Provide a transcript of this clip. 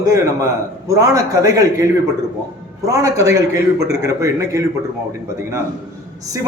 வந்து நம்ம புராண கதைகள் கேள்விப்பட்டிருப்போம். புராண கதைகள் கேள்விப்பட்டிருக்கிறப்ப என்ன கேள்விப்பட்டிருப்போம் அப்படின்னு பார்த்தீங்கன்னா, சிவன்.